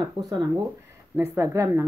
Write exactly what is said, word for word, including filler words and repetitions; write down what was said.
Na posa nango na Instagram na.